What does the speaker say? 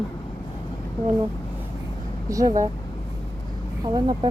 Воно живе. Але, напевно,